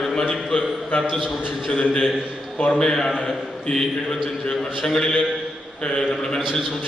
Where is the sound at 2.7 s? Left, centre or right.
Centre.